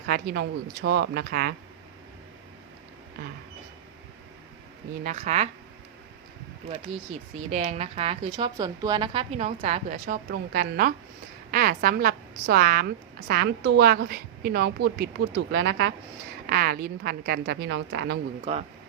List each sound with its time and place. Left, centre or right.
0.1 s a woman's voice: right
5.0 s a woman's voice: right
7.3 s a woman's voice: right
18.5 s a woman's voice: right